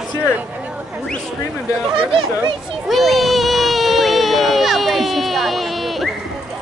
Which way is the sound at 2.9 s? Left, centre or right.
Centre.